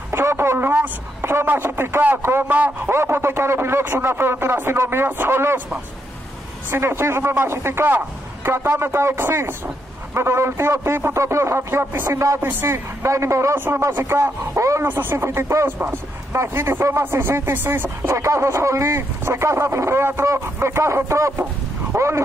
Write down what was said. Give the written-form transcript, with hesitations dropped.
Πιο πολλούς, πιο μαχητικά ακόμα, όποτε και αν επιλέξουν να φέρουν την αστυνομία στις σχολές μας. Συνεχίζουμε μαχητικά. Κρατάμε τα εξής. Με το δελτίο τύπου το οποίο θα βγει από τη συνάντηση να ενημερώσουμε μαζικά όλους τους συμφοιτητές μας. Να γίνει θέμα συζήτησης σε κάθε σχολή, σε κάθε αμφιθέατρο, με κάθε τρόπο. Όλοι.